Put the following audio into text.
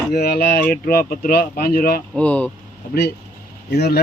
இதெல்லாம் 8 ரூபா, 10 ரூபா, 5 ரூபா. ஓ. அப்படி இது.